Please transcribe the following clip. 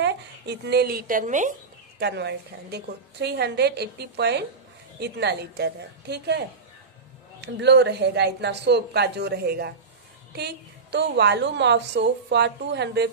है, इतने लीटर में कन्वर्ट है। देखो 380 पॉइंट इतना लीटर है, ठीक है, ब्लो रहेगा इतना सोप का जो रहेगा, ठीक। तो volume of soap for 200।